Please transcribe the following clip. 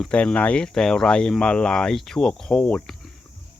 แต่ไหนแต่ไรมาหลายชั่วโคตร